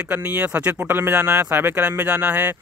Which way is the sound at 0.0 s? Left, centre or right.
Right.